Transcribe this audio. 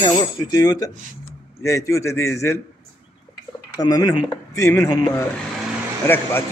ورقته تويوتا، جاي تويوتا ديزل. فما منهم، في منهم راكب على.